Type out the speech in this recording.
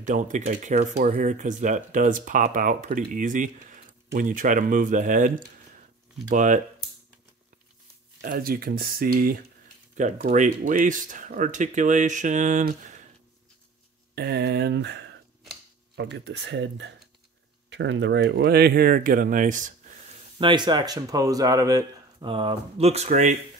Don't think I care for here because that does pop out pretty easy when you try to move the head. But as you can see, got great waist articulation, and I'll get this head turned the right way here, get a nice action pose out of it. Looks great.